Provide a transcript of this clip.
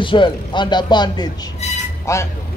Israel under bondage. And